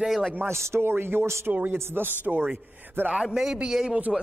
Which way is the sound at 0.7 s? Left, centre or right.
Right.